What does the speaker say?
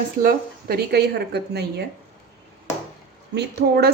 असलं तरी काही हरकत नाही आहे. मी थोडं.